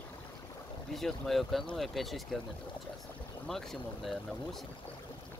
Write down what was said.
Везет мое каноэ 5-6 км в час. Максимум, наверное, 8.